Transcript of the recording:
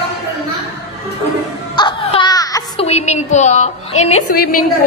Swimming pool. Ini swimming pool.